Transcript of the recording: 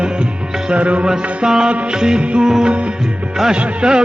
सर्व साक्षी तू अष्ट.